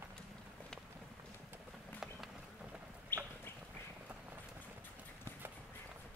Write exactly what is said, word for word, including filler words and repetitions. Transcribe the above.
(no speech)